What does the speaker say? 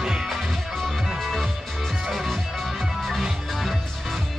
(no speech)